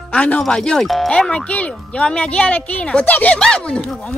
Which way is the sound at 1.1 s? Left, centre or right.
Centre.